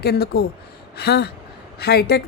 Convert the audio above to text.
ఎందుకు? హైటెక్.